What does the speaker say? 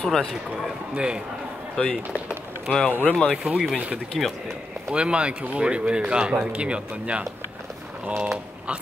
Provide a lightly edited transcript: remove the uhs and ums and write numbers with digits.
하실 거예요. 네. 저희 그냥 오랜만에 교복 입으니까 느낌이 어때요? 오랜만에 교복을 입으니까 느낌이 어떻냐?